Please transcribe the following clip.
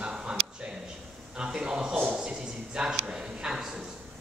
About climate change. And I think on the whole, cities exaggerate and councils.